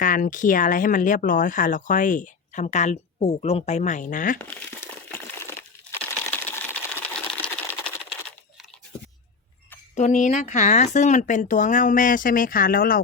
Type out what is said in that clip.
การเคลียร์อะไรให้มันเรียบร้อยค่ะแล้วค่อยทำการปลูกลงไปใหม่นะ ตัวนี้นะคะซึ่งมันเป็นตัวเง่าแม่ใช่ไหมคะแล้วเรา